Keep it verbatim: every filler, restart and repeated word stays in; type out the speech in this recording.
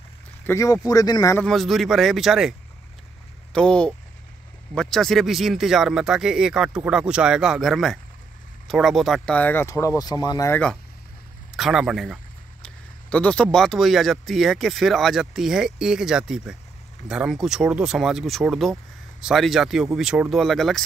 क्योंकि वो पूरे दिन मेहनत मजदूरी पर है बेचारे। तो बच्चा सिर्फ इसी इंतज़ार में था कि एक आध टुकड़ा कुछ आएगा घर में, थोड़ा बहुत आटा आएगा, थोड़ा बहुत सामान आएगा, खाना बनेगा। तो दोस्तों बात वही आ जाती है कि फिर आ जाती है एक जाति पे। धर्म को छोड़ दो, समाज को छोड़ दो, सारी जातियों को भी छोड़ दो, अलग अलग।